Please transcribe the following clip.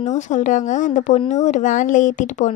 சொல்கிறாங்க. அந்த பொண்ணு ஒரு வேனில் ஏற்றிட்டு போனாங்க.